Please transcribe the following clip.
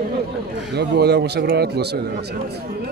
Da bo da mu se vratilo sve danas.